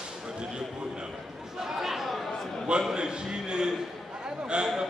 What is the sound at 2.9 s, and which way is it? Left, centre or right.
A man's voice, right.